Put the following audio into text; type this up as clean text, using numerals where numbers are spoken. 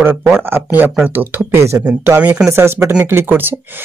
করার পর আপনি আপনার তথ্য পেয়ে যাবেন। তো আমি এখানে সার্চ বাটনে ক্লিক করছি।